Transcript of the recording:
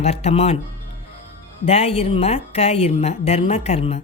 வர்த்தமான். த இர்ம க இர்ம தர்ம கர்ம.